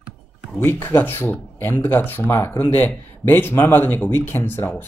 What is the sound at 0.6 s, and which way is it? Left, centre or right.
Speech, left.